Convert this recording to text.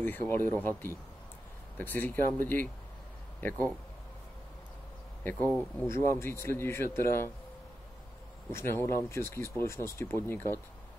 Vychovali rohatý. Tak si říkám, lidi, jako můžu vám říct, lidi, že teda už nehodlám v české společnosti podnikat.